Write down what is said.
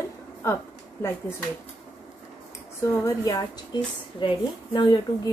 Up like this way. So our yacht is ready. Now you have to give